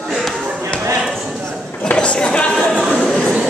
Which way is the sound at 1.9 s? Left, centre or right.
Left.